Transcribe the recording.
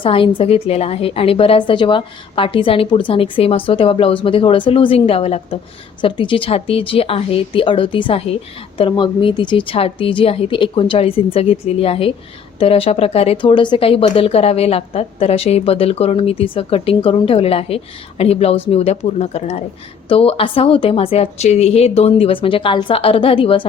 6 inch घेतलेला आहे. आणि बऱ्याचदा जेव्हा पाठीचा आणि पुढचा नेक सेम असतो, तेव्हा ब्लाऊजमध्ये थोडंसं लुझिंग द्यावं लागतं. तर तिची छाती जी आहे ती 38 आहे, तर मग मी तिची छाती जी आहे ती 39 इंच घेतलेली आहे. तर अशा प्रकारे थोडेसे काही बदल करावे लागतात. तर असे बदल करून मी तिचं कटिंग करून ठेवलेलं आहे आणि ही ब्लाऊज मी उद्या पूर्ण करणार आहे. तो असा होते माझे आजचे हे 2 दिवस, म्हणजे कालचा अर्धा दिवस.